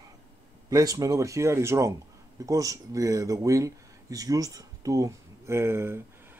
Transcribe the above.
Placement over here is wrong because the wheel is used to